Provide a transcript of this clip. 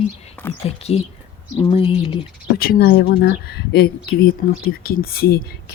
І такі милі. Починає вона квітнути в кінці.